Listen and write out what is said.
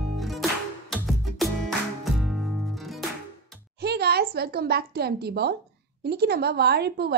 Hey guys, welcome back to Empty Bowl. இன்றைக்கி நம்ம வாழைப்பூ.